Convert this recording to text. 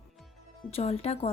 জলটা।